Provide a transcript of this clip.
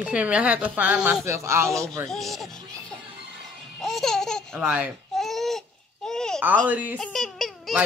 You feel me? I had to find myself all over again. Like, all of this, like,